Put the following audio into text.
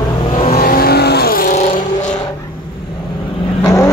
(no speech)